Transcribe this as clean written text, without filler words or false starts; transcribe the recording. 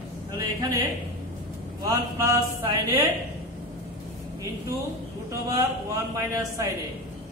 তাহলে এখানে 1 plus sin A into root over 1 minus sin A।